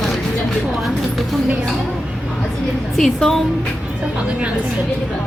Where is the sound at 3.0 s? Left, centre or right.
Centre.